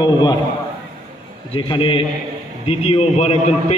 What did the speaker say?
Over, যেখানে দ্বিতীয় over একজন।